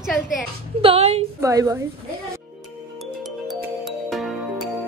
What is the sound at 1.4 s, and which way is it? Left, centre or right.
Speech, centre.